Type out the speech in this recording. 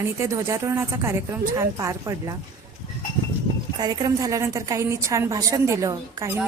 आणि ते ध्वजारोहणाचा कार्यक्रम छान पार पडला. कार्यक्रम झाल्यानंतर काहींनी छान भाषण दिलं, काहींनी.